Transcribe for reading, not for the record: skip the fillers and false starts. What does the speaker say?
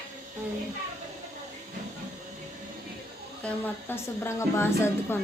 ఇంకా మొత్తం శుభ్రంగా బాగా సర్దుకున్నాం.